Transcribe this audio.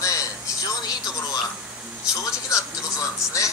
ね、非常にいいところは正直だってことなんですね。